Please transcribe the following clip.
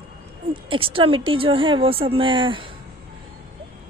Extra मिट्टी जो है वो सब मैं।